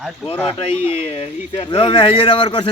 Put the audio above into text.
বড় একটা ইয়ে। আবার করছে।